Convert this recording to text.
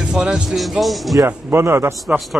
Financially involved with. Yeah, well, no, that's totally.